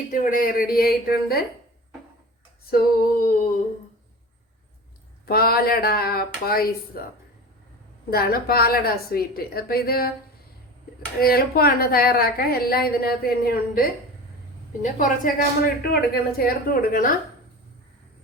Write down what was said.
ഇവിടെ റെഡി ആയിട്ടുണ്ട്. സോ പാലട പായസം, ഇതാണ് പാലട സ്വീറ്റ്. അപ്പം ഇത് എളുപ്പമാണ് തയ്യാറാക്കാൻ, എല്ലാം ഇതിനകത്ത് തന്നെയുണ്ട്. പിന്നെ കുറച്ചൊക്കെ നമ്മൾ ഇട്ട് കൊടുക്കണം, ചേർത്ത് കൊടുക്കണം.